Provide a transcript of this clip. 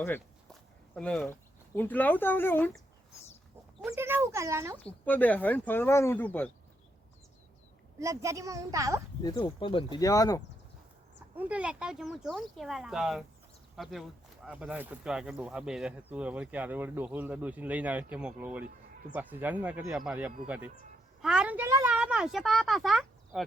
હેડ. અને ઊંટ લાવું તારે ઊંટ? ઊંટ ના શું કરવાનો? ઉપર બે હોય ને ફરવાનું ઊંટ ઉપર. લક્ઝરીમાં ઊંટ આવે? એ તો ઉપર બંધી દેવાનો. ઊંટ લેતા આવજો, હું જોઉં ને કેવા લાવે. તાર આ તે આ બધા તો આગળ ડોહા બે રહે, તું હવે ક્યારે વળી ડોહો ડોસીને લઈને આવે કે મોકલો વળી. તું પાછી જાણ ના કરી, આ મારી આબરૂ કાઢી. હારું, કેટલા દાડામાં આવશે પાછા?